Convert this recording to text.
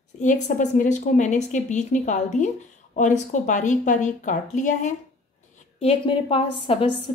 एक सब्ज़ मिर्च को मैंने इसके बीज निकाल दिए और इसको बारीक बारीक काट लिया है। एक मेरे पास सब्ज़।